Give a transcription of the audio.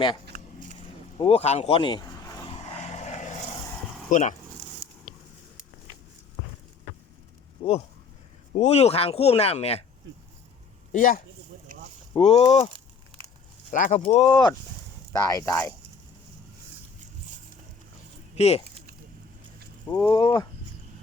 แม่ โอ้ ข้างคอนนี่ พู้นน่ะ โอ้ โอ้ อยู่ข้างคูน้ำแม่ อีหยะ โอ้ หลายข้าวโพด ตาย ตาย พี่ โอ้